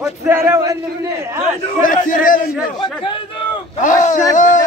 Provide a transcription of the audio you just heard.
وتساروا على المليح. لا.